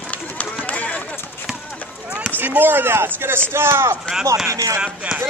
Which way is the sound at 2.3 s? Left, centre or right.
Right.